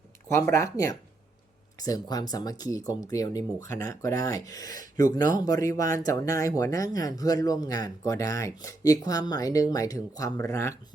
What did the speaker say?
ความรักเนี่ย เสริมความสามัคคีกลมเกลียวในหมู่คณะก็ได้ ลูกน้องบริวารเจ้านายหัวหน้างานเพื่อนร่วมงานก็ได้ อีกความหมายหนึ่งหมายถึงความรัก